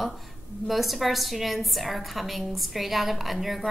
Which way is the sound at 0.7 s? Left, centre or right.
Centre.